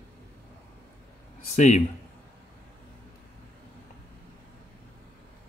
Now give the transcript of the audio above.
Save.